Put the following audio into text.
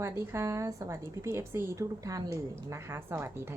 วัสดีค่ะ สวัสดีพี่พี่ FC ทุกทุกๆท่านเลยนะคะ สวัสดีทั้ง